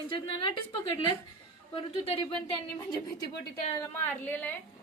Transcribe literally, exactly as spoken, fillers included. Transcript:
त्यांच्यात ननाटीच पकडलेत, परंतु तरी पण त्यांनी म्हणजे भीतीपोटी त्याला मारलेलं आहे.